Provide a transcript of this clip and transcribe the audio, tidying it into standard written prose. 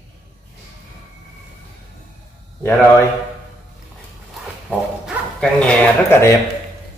Dạ rồi, một căn nhà rất là đẹp.